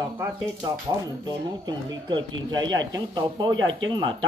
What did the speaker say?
Qab teb tos qhov mus rau hnub xyoo hli kawg tsis ntshai yaj ceeb tau paub yaj ceeb mam.